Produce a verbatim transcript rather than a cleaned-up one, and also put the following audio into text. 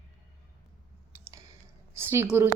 Shri Guru.